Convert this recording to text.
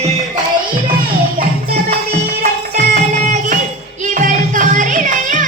தைதை கண்டபதி இரண்டழகி இவள் காரிழைய.